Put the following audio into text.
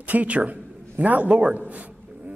Teacher, not Lord.